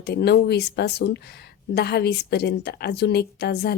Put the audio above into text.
9:20पासून 10:20पर्यंत अजून एक तास झाला.